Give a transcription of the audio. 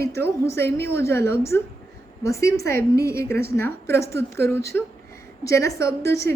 મિત્રો, હું સૈમી ઓઝા લફ્ઝ વસીમ સાહેબની એક રચના પ્રસ્તુત કરું છું, જેના શબ્દ છે.